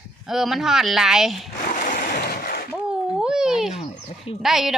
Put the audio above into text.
เออ มันฮ้อนหลาย โอ้ย ได้อยู่